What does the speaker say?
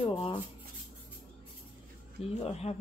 You are. You are having.